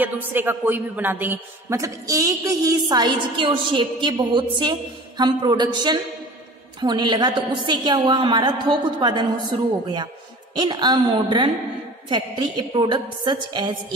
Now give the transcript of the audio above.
दूसरे का कोई भी बना देंगे। मतलब एक ही साइज के और शेप के बहुत से हम प्रोडक्शन होने लगा, तो उससे क्या हुआ, हमारा थोक उत्पादन शुरू हो गया। In a modern factory a product such as